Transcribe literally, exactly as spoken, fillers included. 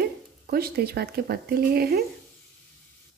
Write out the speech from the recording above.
कुछ तेजपात के पत्ते लिए हैं।